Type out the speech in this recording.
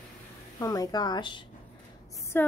Oh my gosh. So